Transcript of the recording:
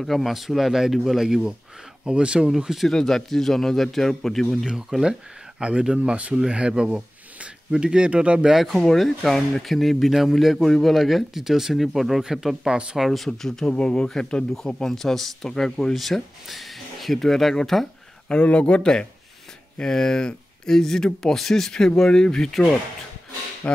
টকা মাচুল আদায় দিব লাগিব। অৱশ্যে অনুসূচিত জাতি, জনজাতি আৰু প্ৰতিবন্ধীসকলে আবেদন মাচুল ৰেহাই পাব। গতিকে এইটো এটা বেয়া খবৰেই, কাৰণ এইখিনি বিনামূলীয়া কৰিব লাগে। তৃতীয় শ্ৰেণীৰ পদৰ ক্ষেত্ৰত 500 আৰু চতুৰ্থ বৰ্গৰ ক্ষেত্ৰত 250 টকা কৰিছে, সেইটো এটা কথা। আৰু লগতে এই যিটো 25 ফেব্ৰুৱাৰীৰ ভিতৰত।